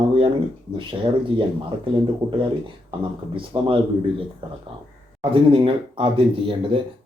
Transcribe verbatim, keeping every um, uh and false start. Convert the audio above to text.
ആവുകയാണെങ്കിൽ ഒന്ന് ഷെയർ ചെയ്യാൻ മറക്കില്ല എന്റെ കൂട്ടുകാർ. അത് നമുക്ക് വിശദമായ വീഡിയോയിലേക്ക് കടക്കാം. അതിന് നിങ്ങൾ ആദ്യം ചെയ്യേണ്ടത്